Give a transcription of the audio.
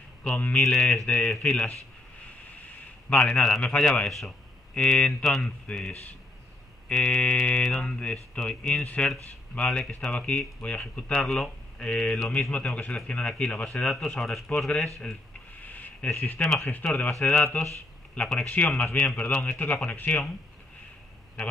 con miles de filas. Vale, nada, me fallaba eso. Entonces, ¿dónde estoy? Inserts, vale, que estaba aquí. Voy a ejecutarlo. Lo mismo, tengo que seleccionar aquí la base de datos. Ahora es Postgres, el sistema gestor de base de datos. La conexión, más bien, perdón. Esto es la conexión.